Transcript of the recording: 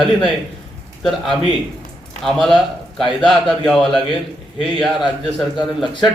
झाली नाही तर आम्हाला कायदा हातात घ्यावा लागेल, हे या राज्य सरकारने लक्षात.